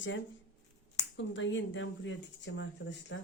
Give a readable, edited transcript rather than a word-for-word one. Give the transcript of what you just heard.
Bunu da yeniden buraya dikeceğim arkadaşlar.